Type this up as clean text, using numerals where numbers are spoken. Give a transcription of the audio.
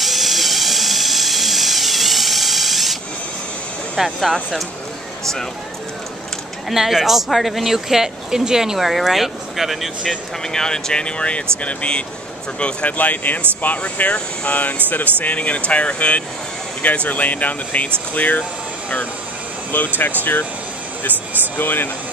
That's awesome. So, and that is all part of a new kit in January, right? Yep, we've got a new kit coming out in January. It's going to be for both headlight and spot repair. Instead of sanding an entire hood, you guys are laying down the paints clear or low texture, just going and